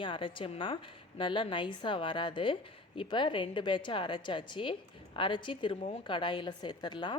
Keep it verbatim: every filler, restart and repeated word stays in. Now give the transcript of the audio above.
அரைச்சோம்னா நல்லா நைஸாக வராது. இப்போ ரெண்டு பேட்சாக அரைச்சாச்சு. அரைச்சி திரும்பவும் கடாயில் சேர்த்துடலாம்.